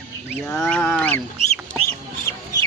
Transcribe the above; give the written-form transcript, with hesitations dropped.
Yan.